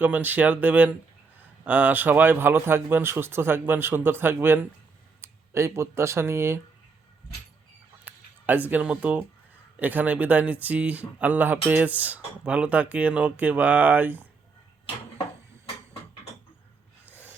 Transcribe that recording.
Comment, share দেবেন। সবাই ভালো থাকবেন, সুস্থ থাকবেন, সুন্দর থাকবেন, এই প্রত্যাশা নিয়ে আজকের মতো এখানে বিদায় নিচ্ছি। আল্লাহ হাফেজ, ভালো থাকেন, ওকে বাই।